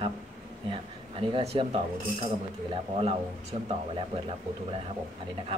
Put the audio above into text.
ครับเนี่ยอันนี้ก็เชื่อมต่อบลูทูธเข้ากับมือถือแล้วเพราะเราเชื่อมต่อไว้แล้วเปิดรับบลูทูธไปแล้วนะครับผมอันนี้นะครับ